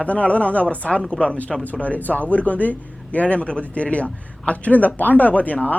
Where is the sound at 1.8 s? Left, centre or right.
Left.